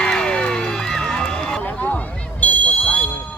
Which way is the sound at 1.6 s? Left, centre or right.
Left.